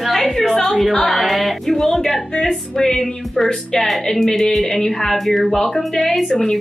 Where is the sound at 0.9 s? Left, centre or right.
Centre.